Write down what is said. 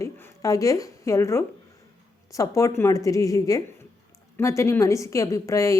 ಹಾಗೆ ಎಲ್ಲರೂ ಸಪೋರ್ಟ್ ಮಾಡ್ತೀರಿ ಹೀಗೆ. ಮತ್ತು ನಿಮ್ಮ ಅನಿಸಿಕೆ ಅಭಿಪ್ರಾಯ.